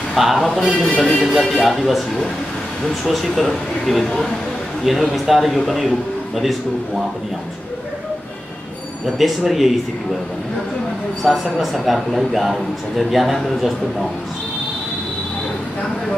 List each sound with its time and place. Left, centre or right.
0.1 s a man's voice: centre
0.7 s a man's voice: left
1.1 s speech: centre
3.1 s a man's voice: centre
9.0 s speech: centre
11.2 s speech: centre